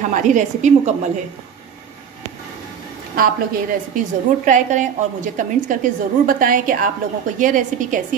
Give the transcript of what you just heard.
हमारी रेसिपी मुकम्मल है। आप लोग ये रेसिपी ज़रूर ट्राई करें और मुझे कमेंट्स करके ज़रूर बताएं कि आप लोगों को ये रेसिपी कैसी।